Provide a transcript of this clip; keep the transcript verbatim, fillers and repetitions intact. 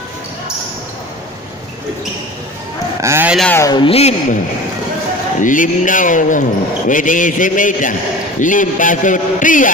And now, Lim. Lim now, waiting his teammate. Lim pass to Tria.